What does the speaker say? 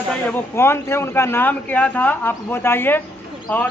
बताइए वो कौन थे, उनका नाम क्या था, आप बताइए। और।